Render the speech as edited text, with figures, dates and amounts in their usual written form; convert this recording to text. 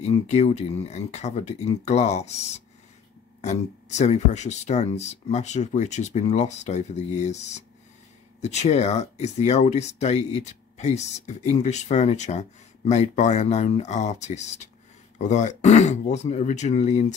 In gilding and covered in glass and semiprecious stones, much of which has been lost over the years. The chair is the oldest dated piece of English furniture made by a known artist, although it wasn't originally